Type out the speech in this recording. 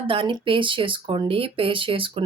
దాన్ని పేస్ట్ చేసుకోండి. పేస్ట్ చేసుకున్న.